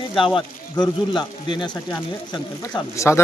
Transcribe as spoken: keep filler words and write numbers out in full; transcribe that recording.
गावात गरजूंना देण्यासाठी आम्ही हे संकल्प चालू केला. साधारण.